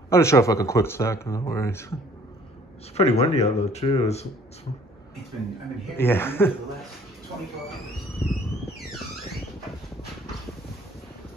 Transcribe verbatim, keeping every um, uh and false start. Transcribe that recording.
I'll just show off like a quick sec, no worries. It's pretty windy out there too. It's, it's, It's been, I've been here Yeah. for the last twenty-four hours.